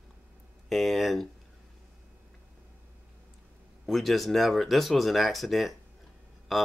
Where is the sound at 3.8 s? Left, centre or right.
Centre.